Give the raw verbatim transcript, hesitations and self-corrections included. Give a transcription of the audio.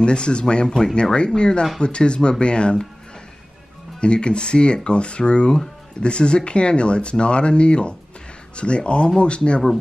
And this is my endpoint right near that platysma band, and you can see it go through. This is a cannula, it's not a needle. So they almost never